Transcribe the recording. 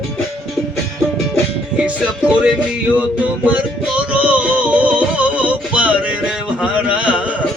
হিসাব করে নিও তোমার পর পারের ভাড়া।